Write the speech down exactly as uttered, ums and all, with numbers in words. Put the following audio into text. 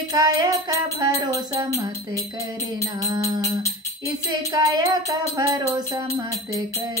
काया का भरोसा मत करना, इस काया का भरोसा मत कर।